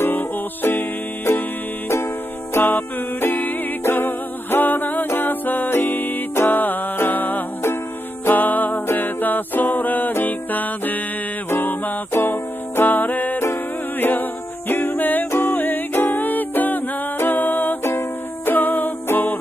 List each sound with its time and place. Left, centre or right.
0.0 s music: left
2.5 s music: left